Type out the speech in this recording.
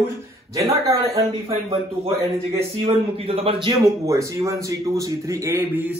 જેના કારણે અનડિફાઇન્ડ બનતું હોય એની જગ્યાએ c1 મૂકી દો. તમારે જે મૂકવું હોય, c1, c2, c3, a, b.